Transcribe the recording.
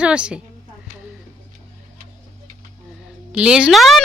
বসে। লেজ নড়ানো।